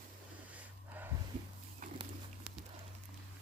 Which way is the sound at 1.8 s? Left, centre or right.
Right.